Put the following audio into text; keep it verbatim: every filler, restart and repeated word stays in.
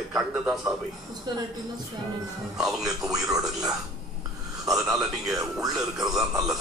கண்ணுதான் சாமி. उसका retina scan होगा। அவங்க இப்ப உயிரோட இல்ல. அதனால நீங்க உள்ள இருக்கிறது தான் நல்லது.